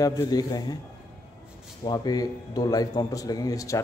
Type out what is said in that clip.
आप जो देख रहे हैं वहाँ पे दो लाइव काउंटर्स लगेंगे, चार।